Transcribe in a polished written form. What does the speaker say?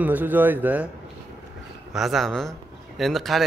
Shu joyida. Mazami? Endi qarang.